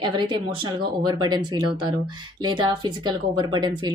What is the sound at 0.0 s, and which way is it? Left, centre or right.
A woman's voice, centre.